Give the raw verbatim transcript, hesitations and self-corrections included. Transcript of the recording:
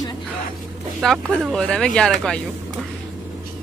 तो आप खुद बोल रहे हैं मैं ग्यारह को आई हूँ।